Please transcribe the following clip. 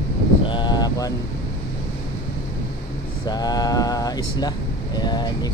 Sa kwan, sa isla. Kaya hindi.